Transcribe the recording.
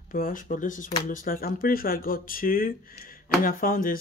brush, but this is what it looks like. I'm pretty sure I got two, and I found this.